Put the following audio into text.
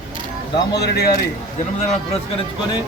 దామోదర్ రెడ్డి గారి జన్మదినాన్ని పురస్కరించుకొని.